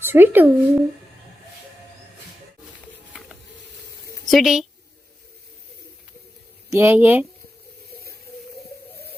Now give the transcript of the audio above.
Sweetu, Sweety, ये ये.